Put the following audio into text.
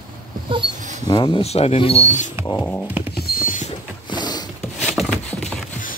Not on this side anyway. Oh.